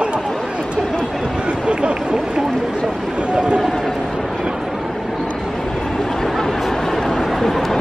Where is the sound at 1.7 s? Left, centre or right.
Right.